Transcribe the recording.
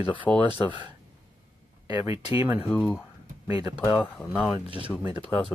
The full list of every team and who made the playoff. Not only just who made the playoffs,